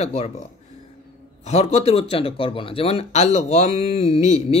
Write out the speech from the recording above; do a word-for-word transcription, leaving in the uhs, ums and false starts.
করব, হরকতের উচ্চারণটা করব না। যেমন আল গম্মি, মি।